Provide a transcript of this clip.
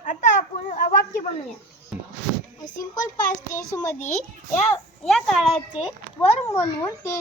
आता आपण वाक्य बनवूया. सिंपल पास्ट टेन्समध्ये या काळाचे वर्ब म्हणून.